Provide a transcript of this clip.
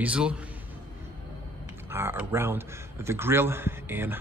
Weasel around the grill and